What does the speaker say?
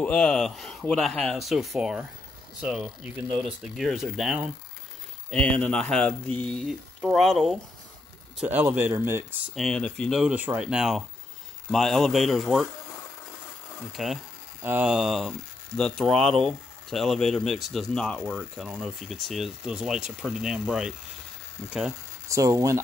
What I have so far, so you can notice the gears are down, and then I have the throttle to elevator mix. And if you notice right now, my elevators work. Okay. The throttle to elevator mix does not work. I don't know if you could see it. Those lights are pretty damn bright. Okay. So when